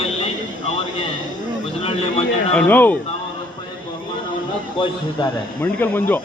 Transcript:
ಅವರಿಗೆ ಗುಜನಹಳ್ಳಿ ಮಂಜಣ್ಣ No. 1000 ರೂಪಾಯಿ ಬಹುಮಾನವನ್ನು ಘೋಷಿಸಿದ್ದಾರೆ. ಮಂಡಿಕಲ್ ಮಂಜು.